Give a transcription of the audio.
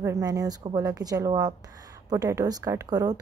फिर मैंने उसको बोला कि चलो आप पोटैटोज़ कट करो।